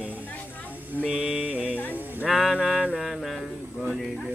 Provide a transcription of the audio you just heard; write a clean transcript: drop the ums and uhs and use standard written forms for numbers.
Me na na na na.